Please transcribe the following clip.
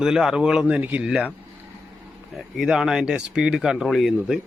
കൂടുതൽ അറിവുകളൊന്നും എനിക്കില്ല. ഇതാണ് അതിന്റെ സ്പീഡ് കൺട്രോൾ ചെയ്യുന്നത്.